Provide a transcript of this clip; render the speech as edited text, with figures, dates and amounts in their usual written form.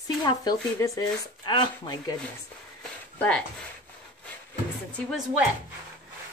See how filthy this is? Oh my goodness. But since he was wet,